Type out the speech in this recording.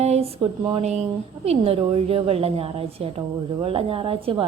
Guys, good morning. അപ്പോൾ ഇന്നൊരു ഒഴിവുള്ള ഞായറാഴ്ച കേട്ടോ. ഒഴിവുള്ള ഞായറാഴ്ച.